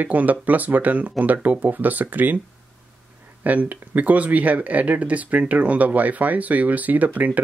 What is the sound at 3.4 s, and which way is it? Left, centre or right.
Speech, right.